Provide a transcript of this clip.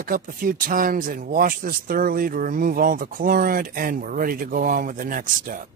Up a few times and wash this thoroughly to remove all the chloride, and we're ready to go on with the next step.